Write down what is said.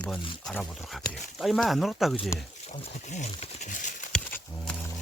한번 알아보도록 할게요. 땅이 많이 안 늘었다, 그지? 땅.